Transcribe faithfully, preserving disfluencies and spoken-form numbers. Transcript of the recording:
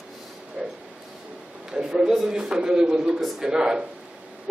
Right? And for those of you familiar with Lucas Cranach,